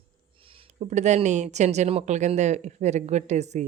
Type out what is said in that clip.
ఇప్పుడు దాన్ని చిన్న చిన్న ముక్కల కింద విరగ్గొట్టేసి.